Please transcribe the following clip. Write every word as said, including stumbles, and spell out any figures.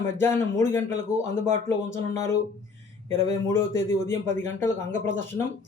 మధ్యాహ్నం మూడు గంటలకు అందుబాటులో ఉంచనున్నారు. ఇరవై మూడవ తేదీ ఉదయం పది గంటలకు అంగ ప్రదర్శనం.